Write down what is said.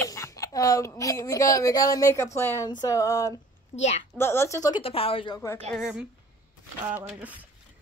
We gotta make a plan. So Yeah. Let's just look at the powers real quick. Yes. Let me just.